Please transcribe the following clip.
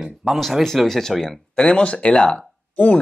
Vamos a ver si lo habéis hecho bien. Tenemos el A, 1.